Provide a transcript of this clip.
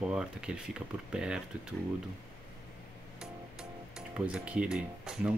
Porta, que ele fica por perto e tudo. Depois aqui ele não